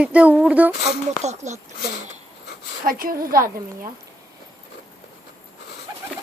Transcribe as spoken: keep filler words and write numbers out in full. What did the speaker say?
De vurdum. Amma taklattı be. Kaçıyordu daha demin ya.